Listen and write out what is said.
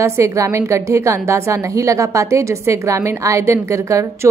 से ग्रामीण गड्ढे का अंदाजा नहीं लगा पाते, जिससे ग्रामीण आए दिन गिरकर।